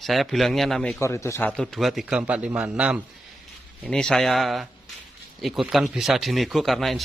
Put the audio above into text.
Saya bilangnya 6 ekor itu 1, 2, 3, 4, 5, 6. Ini saya ikutkan bisa dinego karena insya